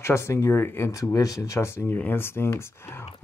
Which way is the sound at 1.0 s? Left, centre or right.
Left.